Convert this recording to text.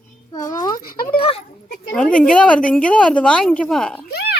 வா, வா, வா. அப்படி வா. வருது, இங்கே தான் வருது, இங்கே தான் வருது. வா, இங்கே வா.